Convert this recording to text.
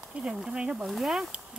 Cái rừng trong đây nó bự á.